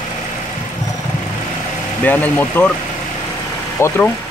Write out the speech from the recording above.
Vean el motor. Otro.